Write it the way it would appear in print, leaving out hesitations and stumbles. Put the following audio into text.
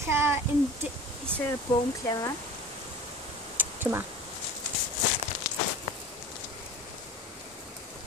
Ik ga in deze boom klimmen. Doe maar.